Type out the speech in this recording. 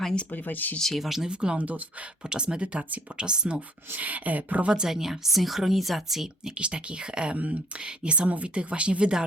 Kochani, spodziewajcie się dzisiaj ważnych wglądów podczas medytacji, podczas snów, prowadzenia, synchronizacji, jakichś takich niesamowitych właśnie wydarzeń.